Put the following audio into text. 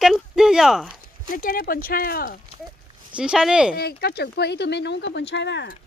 Căng tiêu rồi. Nó chơi đây bọn trai à. Chính xác đi. Có trưởng quay tụi mình nóng có bọn trai mà.